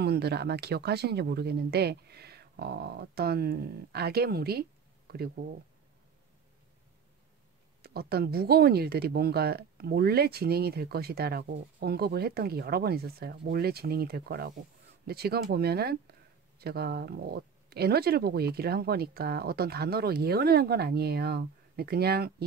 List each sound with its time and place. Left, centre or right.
0.0 s speech: right
7.8 s speech: right